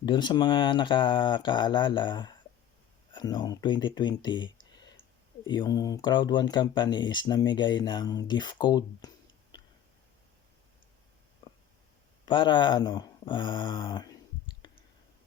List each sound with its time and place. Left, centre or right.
0.0 s speech: centre
12.2 s speech: centre
14.6 s clicking: centre